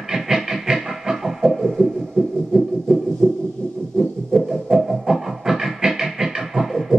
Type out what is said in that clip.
(no speech)